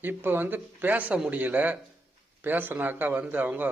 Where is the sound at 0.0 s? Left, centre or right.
Right.